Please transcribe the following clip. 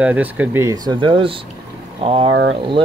this could be. So those are